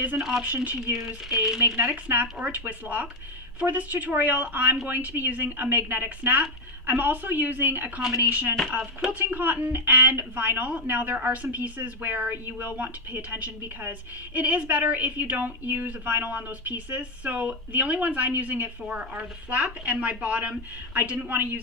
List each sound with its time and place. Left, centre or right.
0.4 s speech: right
0.9 s speech: centre
1.8 s a woman's voice: right